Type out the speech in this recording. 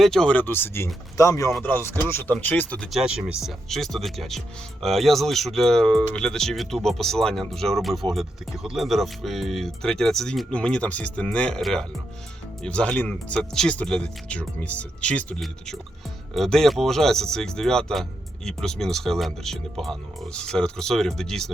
Третього ряду сидінь, там я вам одразу скажу, що там чисто дитячі місця. Чисто дитячі. Я залишу для глядачів Ютуба посилання, вже робив огляди таких утлендерів. І третій ряд сидінь, ну, мені там сісти нереально. І взагалі це чисто для діточок місце, чисто для діточок. Де я поважаю, це CX-9 і плюс-мінус Highlander ще непогано. Серед кросоверів, де дійсно.